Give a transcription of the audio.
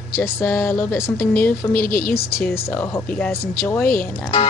Just a little bit something new for me to get used to. So hope you guys enjoy, and